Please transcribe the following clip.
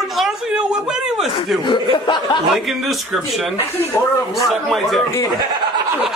Honestly, you know what any of us do. Link in the description. Suck my dick.